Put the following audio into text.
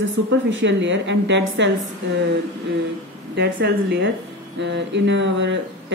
Superficial layer and dead cells layer in our.